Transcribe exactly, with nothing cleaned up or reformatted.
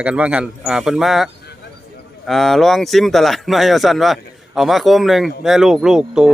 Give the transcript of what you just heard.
กันว่างันอ่าเพิ่นมา อ่าลองซิมตลาดมาเอาสั่นว่าเอามาโคมหนึ่งแม่ลูกลูกโต